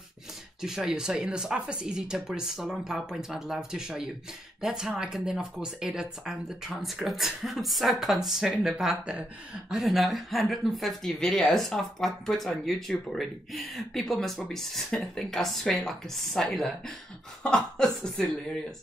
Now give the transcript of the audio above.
To show you. So in this Office Easy Tip, we're still on PowerPoint, and I'd love to show you. That's how I can then, of course, edit the transcript. I'm so concerned about the, I don't know, 150 videos I've put on YouTube already. People must probably think I swear like a sailor. This is hilarious.